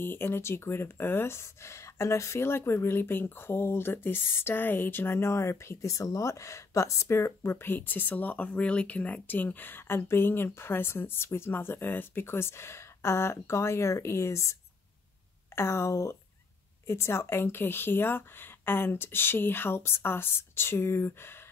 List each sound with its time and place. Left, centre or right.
0.0 s speech: left